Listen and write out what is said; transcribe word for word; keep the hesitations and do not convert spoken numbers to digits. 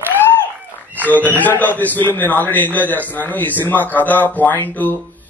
So the result of this film నేను already enjoy చేస్తున్నాను. ఈ సినిమా కథ, పాయింట్.